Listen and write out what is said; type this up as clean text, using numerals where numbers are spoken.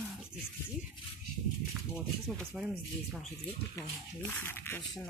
Китайская дверь. Вот, а сейчас мы посмотрим здесь наша дверь какая. Видите, толщина.